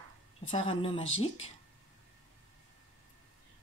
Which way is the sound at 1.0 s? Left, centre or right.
Left.